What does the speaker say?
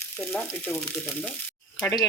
ഇതെല്ലാം ഇട്ട് കൊടുത്തിട്ടുണ്ട്. കടുക്.